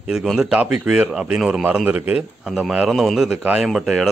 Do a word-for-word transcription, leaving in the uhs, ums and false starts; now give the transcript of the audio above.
இதுக்கு வந்து டாபிக் உயர் அப்படின்னு ஒரு மருந்து இருக்குது. அந்த மருந்தை வந்து இந்த காயம்பட்ட இட